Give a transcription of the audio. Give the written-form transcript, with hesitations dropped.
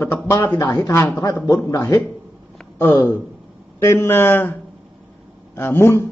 Và tập 3 thì đã hết hàng, tập 2, tập 4 cũng đã hết ở trên Moon.